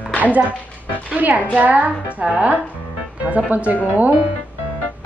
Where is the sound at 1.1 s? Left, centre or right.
Right.